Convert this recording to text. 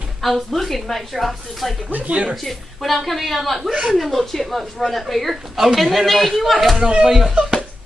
I was looking to make sure. I was just thinking, what if one of them when I'm coming in, I'm like, what if one of them little chipmunks run up here? Oh, and then there you are. Got it on film.